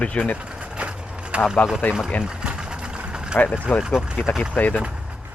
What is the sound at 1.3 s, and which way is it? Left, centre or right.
Speech, right.